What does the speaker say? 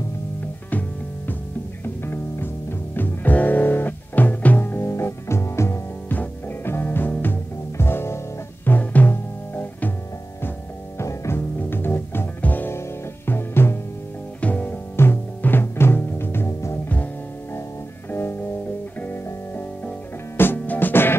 (no speech)